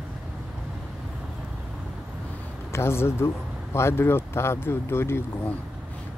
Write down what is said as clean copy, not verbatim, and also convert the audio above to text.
Casa do Padre Otávio Dorigon.